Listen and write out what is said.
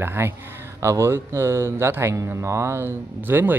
Là hay. Với giá thành nó dưới 10.